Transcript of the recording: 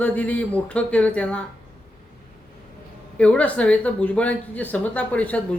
दिली, मोठं केलं त्यांना. एवढंच नव्हे तर भुजबळांची जी समता परिषद.